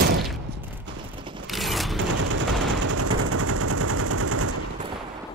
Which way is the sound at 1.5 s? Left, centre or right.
Centre.